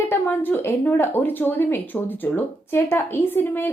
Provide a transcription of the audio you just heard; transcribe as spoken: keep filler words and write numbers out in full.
കേട്ട മഞ്ജു എന്നോട് ഒരു ചോദ്യമേ ചോദിച്ചുള്ളൂ, ചേട്ടാ, ഈ സിനിമയിൽ.